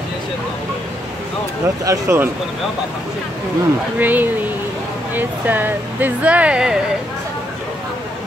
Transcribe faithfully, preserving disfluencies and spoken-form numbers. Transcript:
That's excellent. Mm. Really, it's a dessert.